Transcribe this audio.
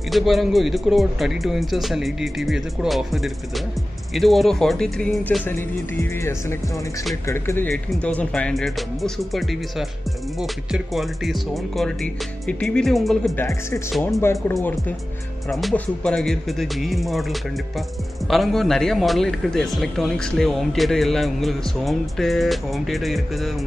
இது பாருங்க, இது கூட ஒரு 22 inches LED TV, இது கூட ஆஃபர் இருக்குது. இது ஒரு 43 inches LED TV S எலக்ட்ரானிக்ஸில் கிடைக்குது 18,500. ரொம்ப super TV sir. ரொம்ப picture quality, sound quality. டிவிலே உங்களுக்கு back side sound bar கூட வருது. ரொம்ப சூப்பராக இருக்குது. ஜி மாடல் கண்டிப்பாக பாருங்க, நிறைய மாடல் இருக்குது எஸ் எலக்ட்ரானிக்ஸ்லேயே. ஹோம் தியேட்டர் எல்லாம் உங்களுக்கு sound home theatre இருக்குது.